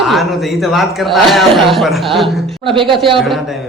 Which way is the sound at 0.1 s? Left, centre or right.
Centre.